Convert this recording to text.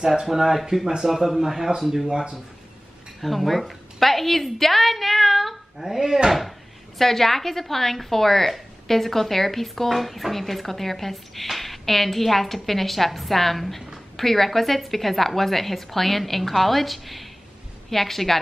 That's when I coop myself up in my house and do lots of homework. But he's done now. I am. So Jack is applying for physical therapy school. He's going to be a physical therapist, and he has to finish up some prerequisites because that wasn't his plan in college. He actually got